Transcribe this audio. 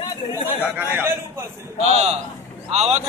क्या करेगा? हाँ, आवत।